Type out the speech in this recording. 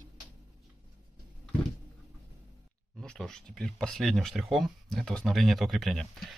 Ну что ж, теперь последним штрихом это восстановление этого крепления.